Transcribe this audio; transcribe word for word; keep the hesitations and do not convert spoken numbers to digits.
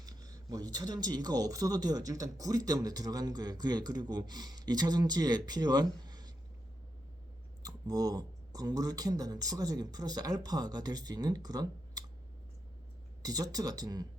뭐 이차전지 이거 없어도 돼요. 일단 구리 때문에 들어가는 거예요. 그게 그리고 이차전지에 필요한 뭐 광물을 캔다는 추가적인 플러스 알파가 될 수 있는 그런 디저트 같은.